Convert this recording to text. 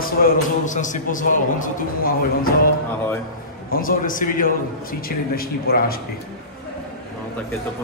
Svého rozhovoru jsem si pozval Honzu Tůmu. Ahoj, Honzo. Ahoj. Honzo, kde jsi viděl příčiny dnešní porážky? No, tak je to